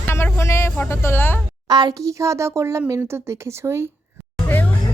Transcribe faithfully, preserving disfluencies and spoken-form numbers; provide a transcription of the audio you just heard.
আমার ফোনে ফটো তোলা। আর কি কি খাওয়া দাওয়া করলাম মেনু তো দেখেছোই।